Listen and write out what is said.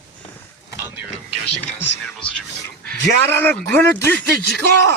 Anlıyorum. Gerçekten sinir bozucu bir durum. Ciğeranın gülü düştü Çiko.